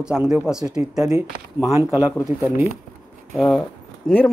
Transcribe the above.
चांगदेव पासष्टी इत्यादी महान कलाकृती त्यांनी निर्माण.